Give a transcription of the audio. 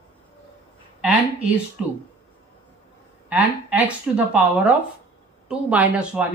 N is 2 and x to the power of 2 minus 1.